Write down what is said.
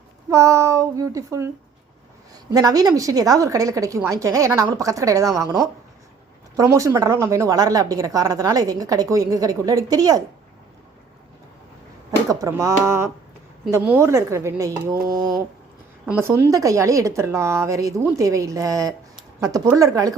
Wow, beautiful. இந்த நவீன machine ஏதாவது ஒரு கடையில் கிடைக்கும், வாங்கிக்கோங்க. ஏன்னா நாங்களும் பக்கத்து கடையில் தான் வாங்கினோம். ப்ரொமோஷன் பண்ணுற அளவுக்கு நம்ம இன்னும் வளரல அப்படிங்கிற காரணத்தினால இது எங்கே கிடைக்கும் எங்கே கிடைக்கும்ல எனக்கு தெரியாது. அதுக்கப்புறமா இந்த மோரில் இருக்கிற வெண்ணெய்யும் நம்ம சொந்த கையாலே எடுத்துடலாம், வேறு எதுவும் தேவையில்லை. மற்ற பொருளில் இருக்கிற அழுக்கு.